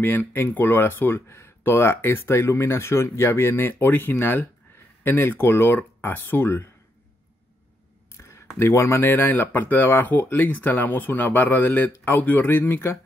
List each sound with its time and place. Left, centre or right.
0.0 s speech: left
8.2 s speech: left